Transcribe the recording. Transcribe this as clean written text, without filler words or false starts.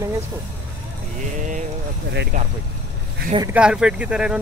इसको ये red carpet, red carpet की तरह।